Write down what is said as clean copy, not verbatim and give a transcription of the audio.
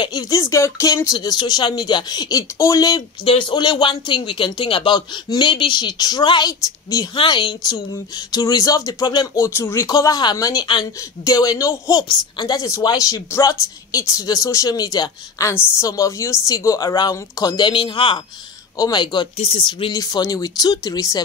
If this girl came to the social media, there's only one thing we can think about. Maybe she tried behind to resolve the problem or to recover her money, and there were no hopes, and that is why she brought it to the social media. And some of you still go around condemning her. Oh my God, this is really funny with 237.